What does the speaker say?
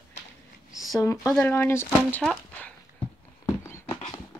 Some other liners on top.